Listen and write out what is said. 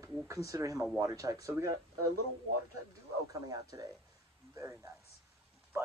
We'll consider him a water type. So we got a little water type duo coming out today. Very nice.